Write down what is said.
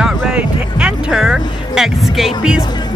About ready to enter Escapees.